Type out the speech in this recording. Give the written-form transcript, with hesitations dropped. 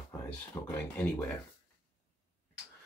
That is not going anywhere.